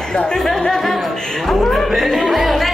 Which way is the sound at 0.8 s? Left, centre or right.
Centre.